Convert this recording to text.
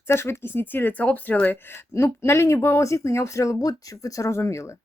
Це швидкісні цілі, це обстріли. Ну, на лінії бойового зіткнення обстріли будуть, щоб ви це розуміли.